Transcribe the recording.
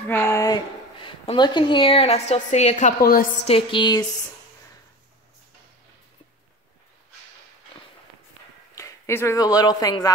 Right. I'm looking here and I still see a couple of stickies. These were the little things I